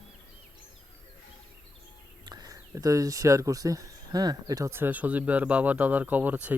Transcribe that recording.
এটা শেয়ার করছি। হ্যাঁ, এটা হচ্ছে সজীব ভাইয়ের বাবা দাদার কবর হচ্ছে।